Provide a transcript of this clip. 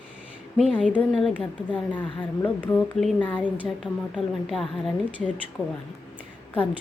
మీ ఐదో నెల గర్భధారణ ఆహారంలో బ్రోకలీ, నారింజ, టమోటాలు వంటి ఆహారాన్ని చేర్చుకోవాలి. ఖర్జూర.